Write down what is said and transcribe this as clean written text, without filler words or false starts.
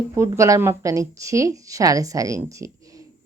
Foot গলার মাপটা নিচ্ছি 4.5 ইঞ্চি।